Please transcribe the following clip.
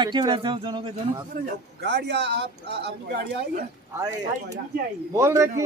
Active रहते हो दोनों के दोनों। गाड़ी आपकी गाड़ी आई है? बोल रही थी।